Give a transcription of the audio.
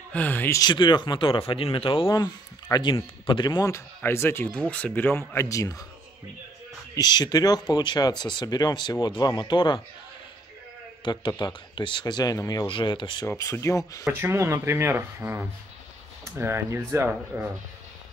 Из четырех моторов один металлолом, один под ремонт, а из этих двух соберем один. Из четырех, получается, соберем всего два мотора. Как-то так. То есть с хозяином я уже это все обсудил. Почему, например, нельзя